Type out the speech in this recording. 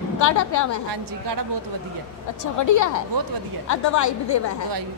काढ़ा प्यावे है? हाँ जी, काढ़ा बहुत बढ़िया। अच्छा, बढ़िया है। बहुत बढ़िया। और दवाई भी देवे है? दवाई भी।